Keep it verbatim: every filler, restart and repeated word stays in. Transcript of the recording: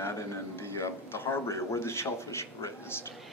And in the, uh, the harbor here, where the shellfish are raised.